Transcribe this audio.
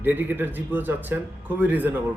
Dedicated GPU চাচ্ছেন, খুবই reasonable.